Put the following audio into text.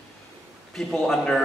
People under